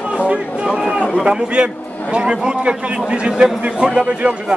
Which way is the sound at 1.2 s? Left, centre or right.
Centre.